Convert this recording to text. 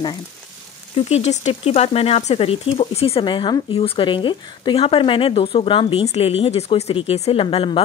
है, क्योंकि जिस टिप की बात मैंने आपसे करी थी वो इसी समय हम यूज़ करेंगे। तो यहाँ पर मैंने 200 ग्राम बीन्स ले ली हैं, जिसको इस तरीके से लंबा लंबा।